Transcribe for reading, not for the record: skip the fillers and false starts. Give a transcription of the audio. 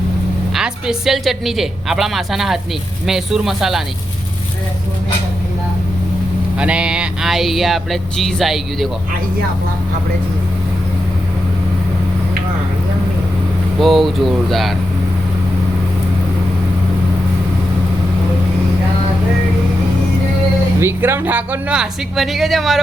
આ સ્પેશિયલ ચટણી છે આપણા માસાના હાથની, મૈસૂર મસાલાની. અને આ આવી ગયા આપણે ચીઝ આવી ગયું, દેખો. આવી ગયા આપણા આપણે ચીઝ. હા, યમ્મી. બહુ જોરદાર. વિક્રમ ઠાકોરનો આશિક બની ગયો છે મારો.